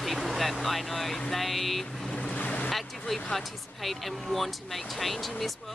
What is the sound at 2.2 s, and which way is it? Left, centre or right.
Boat, left.